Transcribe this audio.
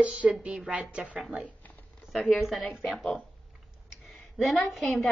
Should be read differently. So here's an example. Then I came